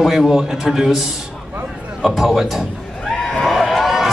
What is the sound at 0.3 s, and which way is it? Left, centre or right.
A man's voice, centre.